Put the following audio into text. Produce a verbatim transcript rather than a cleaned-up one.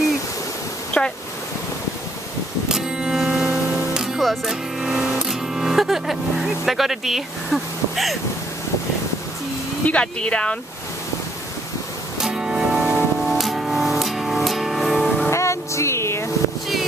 Try it. Closer. Now go to D. D. You got D down. And G. G.